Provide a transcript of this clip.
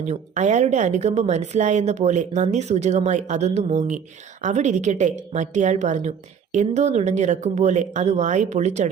അയാളുടെ അനുകമ്പ മനസ്സിലായെന്ന പോലെ നന്ദി സൂചകമായി അതൊന്നു മോങ്ങി. അവിടെ ഇരിക്കട്ടെ, മറ്റേയാൾ പറഞ്ഞു. എന്തോ നുണഞ്ഞിറക്കും പോലെ അത് വായു പൊളിച്ചട.